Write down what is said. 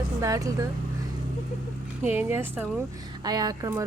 వాటితో ఏం చేస్తాము? అవి అక్కడ.